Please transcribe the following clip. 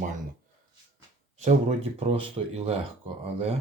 Все вроді просто і легко, але.